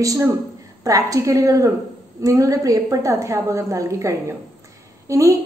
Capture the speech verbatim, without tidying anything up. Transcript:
റിവിഷനും പ്രാക്ടിക്കലുകളും നിങ്ങളുടെ പ്രിയപ്പെട്ട അധ്യാപകർ നൽകി കഴിഞ്ഞു. ഇനി.